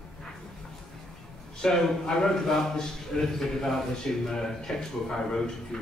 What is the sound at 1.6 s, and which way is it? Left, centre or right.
A man's voice, centre.